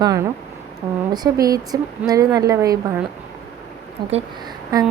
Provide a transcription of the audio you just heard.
പക്ഷേ ബീച്ചും ഒരു നല്ല വൈബാണ്. ഓക്കെ.